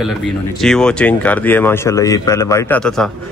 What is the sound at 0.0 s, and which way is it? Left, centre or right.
Speech, centre.